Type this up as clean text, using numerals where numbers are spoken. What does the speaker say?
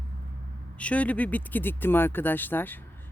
Şöyle bir bitki diktim arkadaşlar.